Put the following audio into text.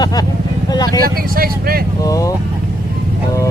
Ang laking size, pre. Oo. Oo.